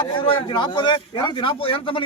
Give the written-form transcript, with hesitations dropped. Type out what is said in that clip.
40 ரூபா, 240, 240, 250.